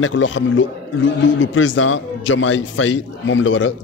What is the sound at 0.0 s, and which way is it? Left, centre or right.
A man's voice, left.